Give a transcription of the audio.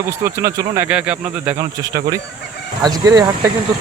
বুঝতে পারছেন না, চলুন একে একে আপনাদের দেখানোর চেষ্টা করি। আজকের এই হাটটা কিন্তু।